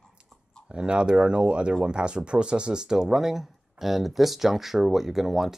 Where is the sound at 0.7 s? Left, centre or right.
Centre.